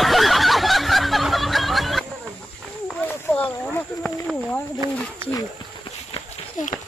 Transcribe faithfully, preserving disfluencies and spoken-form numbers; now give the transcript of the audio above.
আমাকে মারলে দৌড়িচ্ছি।